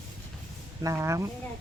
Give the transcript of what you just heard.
น้ำ